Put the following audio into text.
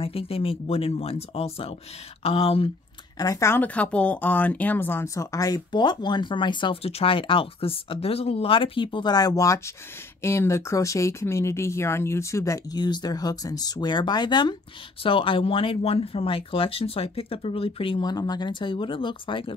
I think they make wooden ones also. And I found a couple on Amazon, so I bought one for myself to try it out because there's a lot of people that I watch in the crochet community here on YouTube that use their hooks and swear by them. So I wanted one for my collection, so I picked up a really pretty one. I'm not going to tell you what it looks like.